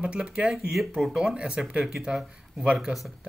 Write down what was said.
मतलब क्या है कि ये प्रोटॉन एक्सेप्टर की तरह वर्क कर सकता।